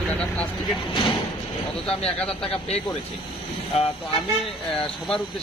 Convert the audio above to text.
একটা first ticket, অথচ আমি 1000 টাকা পে করেছি। তো আমি সবার উদ্দেশ্যে।